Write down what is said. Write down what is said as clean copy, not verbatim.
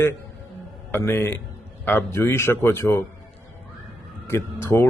અને આપ જોઈ શકો છો કે થોડું.